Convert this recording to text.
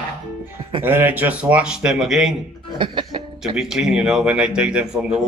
And then I just wash them again to be clean, you know, when I take them from the